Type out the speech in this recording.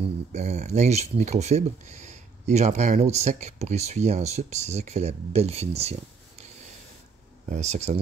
un linge microfibre. Et j'en prends un autre sec pour essuyer ensuite. Puis c'est ça qui fait la belle finition. C'est ça que ça donne.